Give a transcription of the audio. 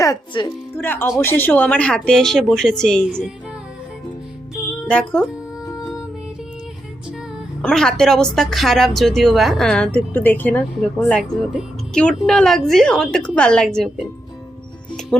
যাচ্ছে। তোরা অবশেষে ও আমার হাতে এসে বসেছে, এই যে দেখো। আমার হাতের অবস্থা খারাপ যদিও বা, তো একটু দেখে না কিরকম লাগছে ওদের, কিউট না লাগছে? আমার তো খুব ভালো লাগছে ওকে।